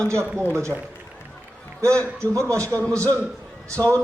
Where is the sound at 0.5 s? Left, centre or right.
Right.